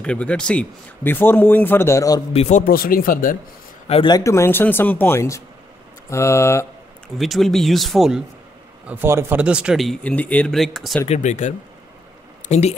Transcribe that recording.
Breaker. See, before moving further or before proceeding further, I would like to mention some points which will be useful for further study in the Airbrake circuit breaker. In the